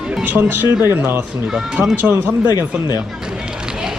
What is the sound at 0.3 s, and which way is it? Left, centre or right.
Speech, right.